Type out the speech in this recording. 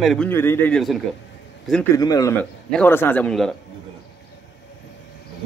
Maire bu ñu ñëwee dañuy dellu seen kër, te seen kër yi nu meloon la mel, ña ko war a changé amuñu dara.